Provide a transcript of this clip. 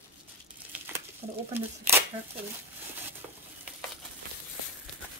I'm gonna open this carefully.